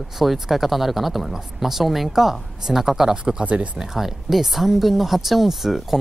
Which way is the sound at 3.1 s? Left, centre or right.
Right.